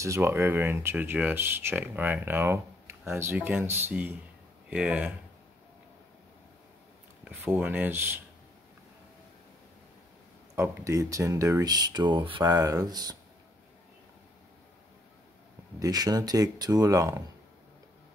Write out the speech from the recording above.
This is what we're going to just check right now. As you can see here, the phone is updating the restore files. This shouldn't take too long.